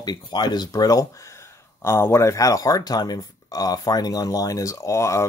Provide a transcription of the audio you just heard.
Be quite as brittle. What I've had a hard time in finding online is